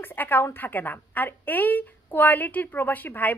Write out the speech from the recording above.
Account থাকে না। আর এই কোয়ালিটির প্রবাসী ভাই।